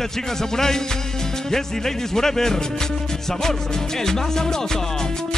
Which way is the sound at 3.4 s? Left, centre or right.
Centre.